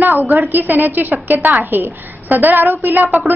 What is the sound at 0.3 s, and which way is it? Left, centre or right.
A woman's voice, right.